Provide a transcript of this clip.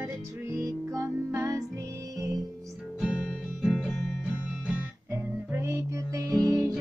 A trick on my sleeves and reputation.